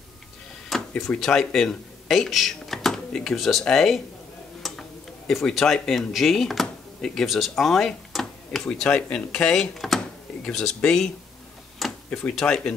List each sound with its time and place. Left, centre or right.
0.7 s speech: centre
4.6 s tick-tock: centre
5.3 s speech: centre
8.7 s speech: centre
12.1 s speech: left
12.4 s speech: centre